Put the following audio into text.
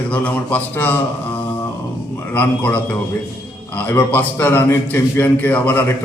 তাহলে আমার 5টা রান করাতে হবে। এবার 5টা রানের চ্যাম্পিয়নকে আবার আরেকটা।